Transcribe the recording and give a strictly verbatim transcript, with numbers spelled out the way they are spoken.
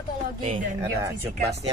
Nih, ada cuk basnya.